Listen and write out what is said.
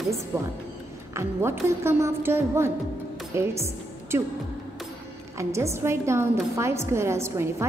Is 1. And what will come after 1? It's 2. And just write down the 5 square as 25.